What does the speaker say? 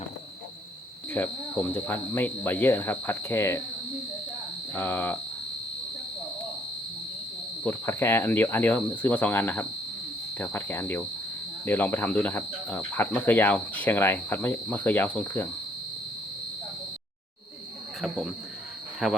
ครับผมจะผัดไม่บ่เยอะนะครับ ผัดแค่ ผัดแค่อันเดียวอันเดียวซื้อมาสองอันนะครับ แต่ผัดแค่อันเดียว เดี๋ยวลองไปทำดูนะครับผัดมะเขือยาวเชียงรายผัดมะเขือยาวทรงเครื่อง ครับผม ถ้าว่า